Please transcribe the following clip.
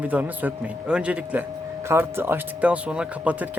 Vidalarını sökmeyin. Öncelikle kartı açtıktan sonra kapatırken